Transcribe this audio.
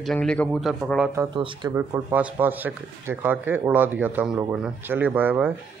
जंगली कबूतर पकड़ा था तो उसके बिल्कुल पास पास से दिखा के उड़ा दिया था हम लोगों ने। चलिए बाय बाय।